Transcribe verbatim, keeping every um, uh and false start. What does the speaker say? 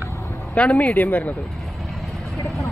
ഇതാണ് മീഡിയം വരുന്നത്.